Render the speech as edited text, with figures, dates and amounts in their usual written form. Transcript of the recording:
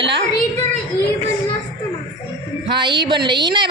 E बनलं असतं ना. हा, ई बनलं. ई नाही.